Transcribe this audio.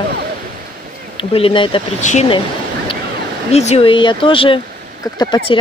Были на это причины. Видео и я тоже как-то потеряла.